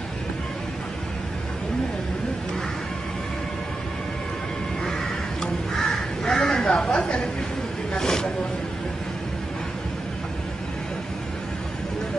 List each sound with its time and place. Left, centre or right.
5.4 s crow: centre
7.9 s speech: centre